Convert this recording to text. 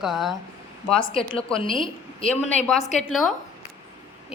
ఒక బాస్కెట్లో కొన్ని ఏమున్నాయి బాస్కెట్లో?